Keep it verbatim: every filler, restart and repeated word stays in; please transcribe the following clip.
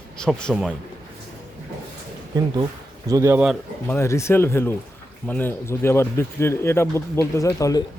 সব সময়। কিন্তু যদি আবার মানে রিসেল ভ্যালু, মানে যদি আবার বিক্রির এটা বলতে চাই তাহলে।